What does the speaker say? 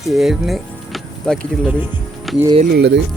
ഏരിന് ഇതാക്കിയിട്ടുള്ളത്, ഈ ഏരിലുള്ളത്.